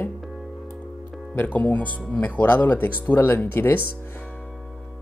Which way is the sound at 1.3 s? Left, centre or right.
Left.